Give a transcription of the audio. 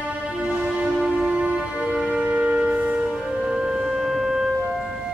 (no speech)